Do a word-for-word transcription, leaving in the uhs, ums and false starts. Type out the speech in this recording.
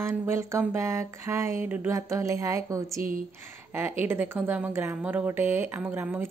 Welcome back. Hi, Dudu ହାତ ହେଲେ ହାଏ କହୁଛି। ଏଇଟା ଦେଖନ୍ତୁ, ଆମ ଗ୍ରାମର ଗୋଟେ, ଆମ ଗ୍ରାମ।